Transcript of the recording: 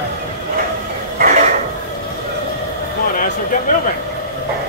Come on, Asher, get moving.